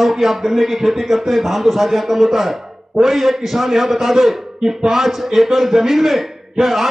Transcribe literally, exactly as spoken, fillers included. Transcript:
हूं कि आप गन्ने की खेती करते हैं, धान तो शायद यहाँ कम होता है। कोई एक किसान यहाँ बता दे कि पांच एकड़ जमीन में क्या आप।